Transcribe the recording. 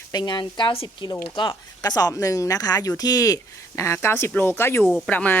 เป็นงาน 90 กิโลก็กระสอบหนึ่งนะคะ อยู่ที่นะคะ90 โลก็อยู่ประมาณ